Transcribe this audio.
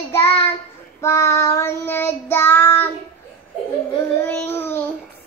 Down, down, down.